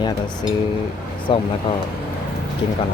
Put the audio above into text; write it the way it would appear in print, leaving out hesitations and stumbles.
อาจจะซื้อส้มแล้วก็ กินก่อน.